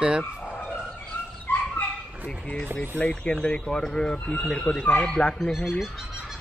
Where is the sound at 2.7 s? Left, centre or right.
Left.